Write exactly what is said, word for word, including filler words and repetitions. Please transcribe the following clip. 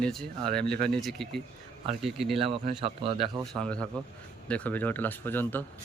নিয়েছি আর এমপ্লিফায়ার নিয়েছি কী কী আর কী কী নিলাম ওখানে সব তোমাদের দেখাবো, সঙ্গে থাকো, দেখো ভিডিওটা লাস্ট পর্যন্ত।